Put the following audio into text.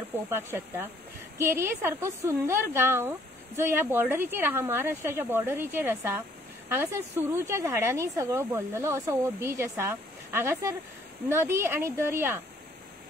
पळोवपाक शकता. केरये सारको सुंदर गांव जो ह्या बॉर्डरीचेर आहा, महाराष्ट्राच्या बॉर्डरीचेर आसा. हांगासर सुरूच्या झाडांनी सगळो भरलेलो असो हो बीच आसा. हांगासर नदी आनी दर्या.